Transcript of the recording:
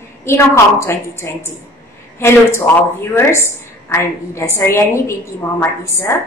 InnoCom 2020. Hello to all viewers. I'm Ida Sariani binti Muhammad Isa,